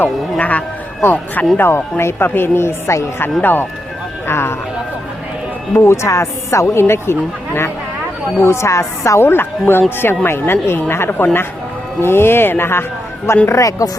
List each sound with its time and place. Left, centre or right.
0.0 s speech: centre; by 3.2 s left
3.2 s speech: left
5.7 s speech: left
13.6 s speech: left